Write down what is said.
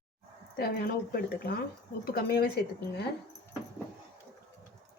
தேவையான உப்பு எடுத்துக்கலாம். உப்பு கம்மியாகவே சேர்த்துக்குங்க.